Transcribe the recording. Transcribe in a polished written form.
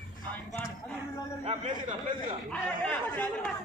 Place రా, place రా.